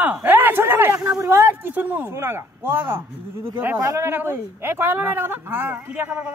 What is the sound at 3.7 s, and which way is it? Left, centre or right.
Speech, right.